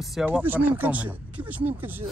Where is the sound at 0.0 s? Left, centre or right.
Centre.